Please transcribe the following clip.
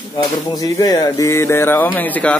Nggak berfungsi juga ya di daerah Om yang Cikarang.